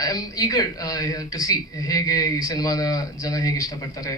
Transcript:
I am eager to see ಹೇಗೆ ಈ ಸಿನಿಮಾನ ಜನ ಹೇಗೆ ಇಷ್ಟಪಡ್ತಾರೆ.